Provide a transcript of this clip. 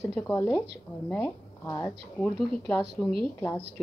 Centre college और मैं आज उर्दू की क्लास लूँगी, क्लास।